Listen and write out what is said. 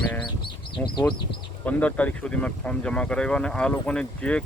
હું ખુદ 15 તારીખ સુધી મેં ફોર્મ જમા કરાવ્યા અને આ લોકોને જે